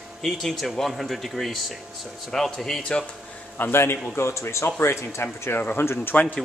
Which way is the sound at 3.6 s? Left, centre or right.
Left.